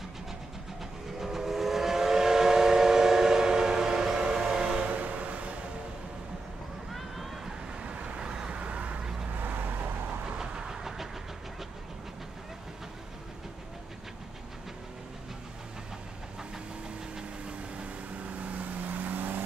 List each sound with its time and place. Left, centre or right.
1.2 s vehicle: centre
4.8 s a sound: right
6.9 s vehicle: centre
7.8 s vehicle: right
9.4 s vehicle: right
10.2 s vehicle: right
17.1 s vehicle: right
18.4 s vehicle: right